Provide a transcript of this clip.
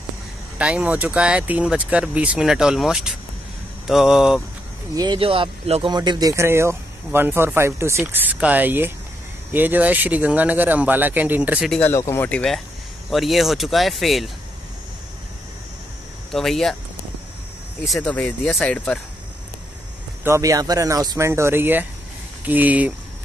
Time हो चुका है 3:20 ऑलमोस्ट। तो ये जो आप लोकोमोटिव देख रहे हो 14526 का है ये जो है श्री गंगानगर अम्बाला कैंट इंटरसिटी का लोकोमोटिव है और ये हो चुका है फेल। तो भैया इसे तो भेज दिया साइड पर। तो अब यहाँ पर अनाउंसमेंट हो रही है कि।